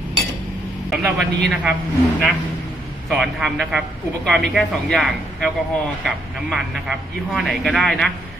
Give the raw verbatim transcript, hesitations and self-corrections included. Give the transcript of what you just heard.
สำหรับวันนี้นะครับนะ สอนทำนะครับ อุปกรณ์มีแค่สองอย่างแอลกอฮอล์กับน้ำมันนะครับ ยี่ห้อไหนก็ได้นะ